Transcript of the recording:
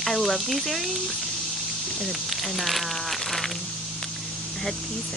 I love these earrings and a headpiece.